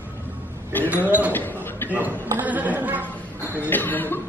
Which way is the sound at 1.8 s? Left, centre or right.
Right.